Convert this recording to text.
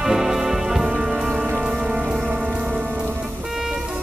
(no speech)